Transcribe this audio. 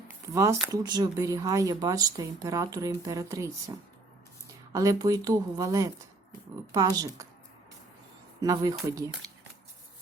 Вас тут же оберігає, бачите, імператор і імператриця. Але по итогу валет, пажик на виході.